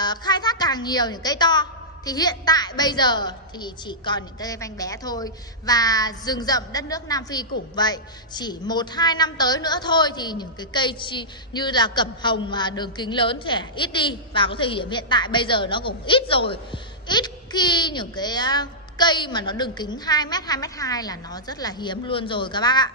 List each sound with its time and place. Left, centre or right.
0.0 s a woman's voice: centre